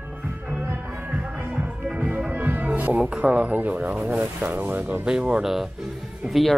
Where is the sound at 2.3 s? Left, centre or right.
Right.